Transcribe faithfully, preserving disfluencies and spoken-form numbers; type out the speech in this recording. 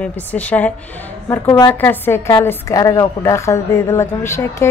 Bisishahay. Marka waa kaasee, kaaliska araga ku dhaaqadadeeda lagama sheekey.